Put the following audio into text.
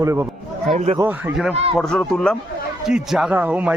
বলে বাবা। ফাইনালি দেখো এখানে ফটো টটো তুললাম, কি জায়গা, ও মাই।